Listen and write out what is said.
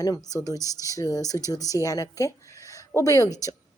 സുജൂദ് ചെയ്യാനൊക്കെ ഉപയോഗിച്ചു.